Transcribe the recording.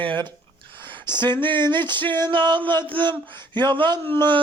Senin için ağladım, yalan mı?